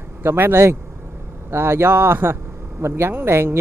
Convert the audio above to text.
Comment liền là do mình gắn đèn.